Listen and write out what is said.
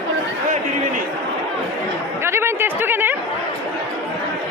কাটিবাৰী টেষ্টটো কেনে?